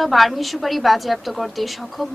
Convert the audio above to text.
Vermi সুপারি বাজেয়াপ্ত করতে সক্ষম।